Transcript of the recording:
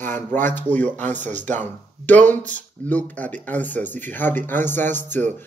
and write all your answers down. Don't look at the answers. If you have the answers to